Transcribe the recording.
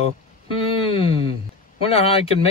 Wonder how I can make.